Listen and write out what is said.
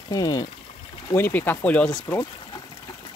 Com o NPK folhosas pronto.